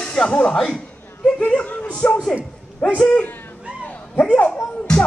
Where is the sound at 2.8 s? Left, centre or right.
Centre.